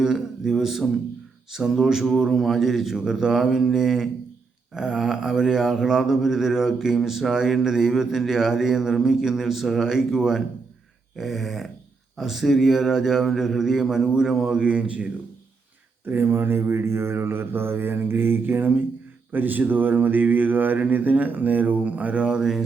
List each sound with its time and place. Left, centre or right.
0.0 s a man's voice: centre
1.5 s mantra: centre
16.0 s mantra: right
19.3 s a sound: right; by 22.6 s centre